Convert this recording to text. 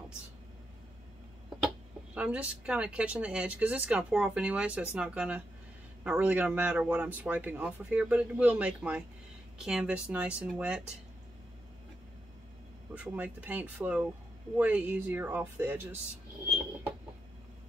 So I'm just kind of catching the edge because it's going to pour off anyway, so it's not really going to matter what I'm swiping off of here, but it will make my canvas nice and wet, which will make the paint flow way easier off the edges.